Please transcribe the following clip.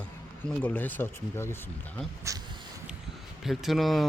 하는 걸로 해서 준비하겠습니다. 벨트는